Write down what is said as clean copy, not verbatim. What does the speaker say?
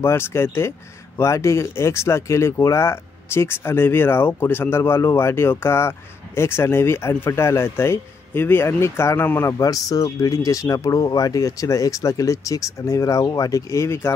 బర్డ్స్కి అయితే వాటి ఎగ్స్లకి వెళ్ళి కూడా చిక్స్ అనేవి రావు. కొన్ని సందర్భాల్లో వాటి యొక్క ఎగ్స్ అనేవి అన్ఫర్టైల్ అవుతాయి. ఇవి అన్ని కారణం మన బర్డ్స్ బ్రీడింగ్ చేసినప్పుడు వాటికి వచ్చిన ఎగ్స్లకి వెళ్ళి చిక్స్ అనేవి రావు. వాటికి ఏవి కారణం?